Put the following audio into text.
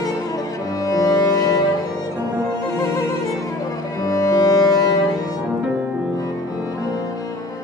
(no speech)